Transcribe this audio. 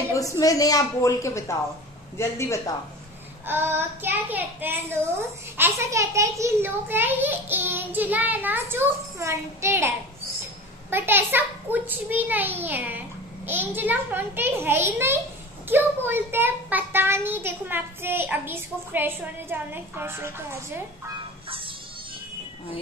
उसमें नहीं, आप बोल के बताओ, जल्दी बताओ। क्या कहते हैं लोग, ऐसा कहते हैं कि लोग है ये एंजेला है ना जो हॉन्टेड है, बट ऐसा कुछ भी नहीं है। एंजेला हॉन्टेड है ही नहीं, क्यों बोलते हैं पता नहीं। देखो मैं आपसे अभी इसको फ्रेश होने जाना है, फ्रेश होके आ जाए।